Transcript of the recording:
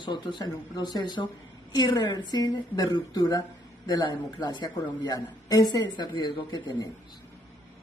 Nosotros en un proceso irreversible de ruptura de la democracia colombiana. Ese es el riesgo que tenemos.